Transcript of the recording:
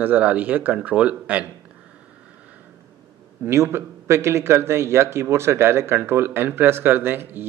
नज़र आ रही है Ctrl N। New पे क्लिक कर दें या कीबोर्ड से direct Ctrl N press कर दें।